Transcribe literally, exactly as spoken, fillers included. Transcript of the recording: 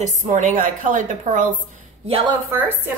This morning I colored the pearls yellow first, and